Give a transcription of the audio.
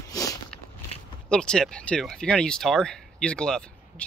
Little tip too, if you're gonna use tar, use a glove.